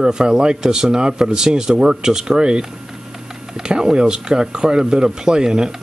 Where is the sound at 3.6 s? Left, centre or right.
Right.